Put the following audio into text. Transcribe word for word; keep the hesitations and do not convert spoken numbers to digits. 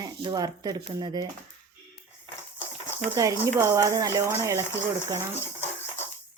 ഇത് വറുത്തെടുക്കുന്നത്. അപ്പോൾ കരിഞ്ഞു പോവാതെ നല്ലോണം ഇളക്കി കൊടുക്കണം.